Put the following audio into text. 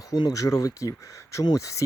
Рахунок жировиків. Чомусь всі.